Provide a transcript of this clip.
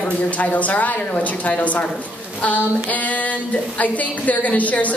Your titles are. I don't know what your titles are. And I think they're going to share some.